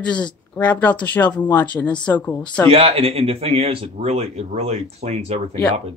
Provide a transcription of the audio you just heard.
Just grab it off the shelf and watch it. And it's so cool. So yeah, and the thing is, it really cleans everything up.